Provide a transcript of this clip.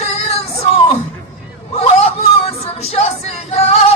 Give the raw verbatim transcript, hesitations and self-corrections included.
ينصو وابوس مشاسيا.